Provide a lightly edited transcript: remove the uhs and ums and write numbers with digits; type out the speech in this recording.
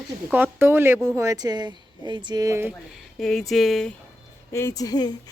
কত লেবু হয়েছে, এই যে এই যে এই যে।